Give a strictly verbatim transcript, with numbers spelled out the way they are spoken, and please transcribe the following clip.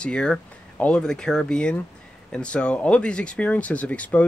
Year, all over the Caribbean. And so all of these experiences have exposed